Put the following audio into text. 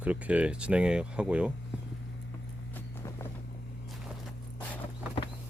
그렇게 진행하고요.